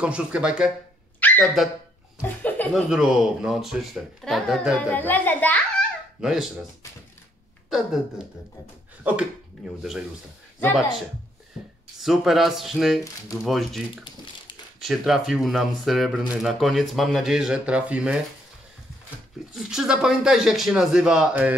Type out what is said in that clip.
Szóstkę bajkę? Da, da. No zrób, no 3, 4. Da, da, da, da, da. No jeszcze raz. Da, da, da, da, da. Okej, nie uderzaj lustra. Zobaczcie. Superaśny gwoździk się trafił nam srebrny na koniec. Mam nadzieję, że trafimy. Czy zapamiętałeś, jak się nazywa?